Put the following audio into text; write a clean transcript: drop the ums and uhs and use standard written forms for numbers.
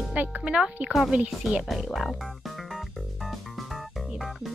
like coming off. You can't really see it very well. See it coming.